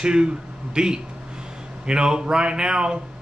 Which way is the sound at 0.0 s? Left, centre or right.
Right.